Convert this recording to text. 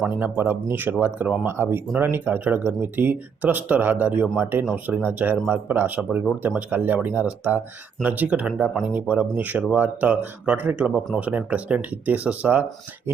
પાણીના પરબની શરૂઆત કરવામાં આવી. ઉનાળાની કાળઝાળ ગરમીથી ત્રસ્ત રાહદારીઓ માટે નવસારીના જાહેર માર્ગ પર આશાપુરી રોડ તેમજ કાલિયાવાડીના રસ્તા નજીક ઠંડા પાણીની પરબની શરૂઆત rotary club of નવસારીના પ્રેસિડેન્ટ હિતેશ શાહ.